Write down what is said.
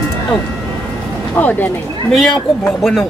Oh, dɛn? Me yanko borɔbo no.